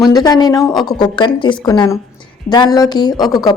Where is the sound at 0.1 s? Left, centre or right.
Centre.